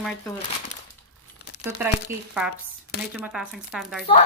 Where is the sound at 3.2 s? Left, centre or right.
Centre.